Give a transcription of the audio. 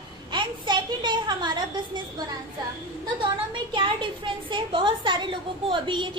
And second है हमारा business bonanza. तो दोनों में क्या डिफरेंस है, बहुत सारे लोगों को अभी ये।